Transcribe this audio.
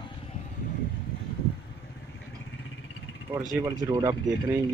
और ये वाली जो रोड आप देख रहे हैं।